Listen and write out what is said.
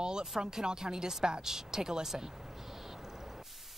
From Kanawha County Dispatch. Take a listen.